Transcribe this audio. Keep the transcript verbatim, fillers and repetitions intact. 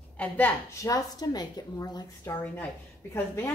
And then, just to make it more like Starry Night, because Van